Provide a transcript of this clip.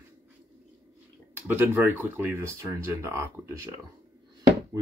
But then very quickly this turns into Acqua di Gio.